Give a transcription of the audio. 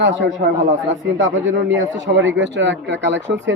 আশা করি সবাই ভালো আছেন। আজকে কিন্তু আপনার জন্য নিয়ে আসছি সবার রিকোয়েস্টের একটা কালেকশন।